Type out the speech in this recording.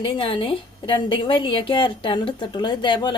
ഞാൻ 2 വലിയ ക്യാരറ്റാണ് എടുത്തിട്ടുള്ളത്. ഇതേപോലെ.